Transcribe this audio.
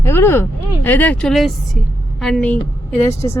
এগুলো এই দেখ চলে এসেছি, আর নেই। এদের স্টেশন।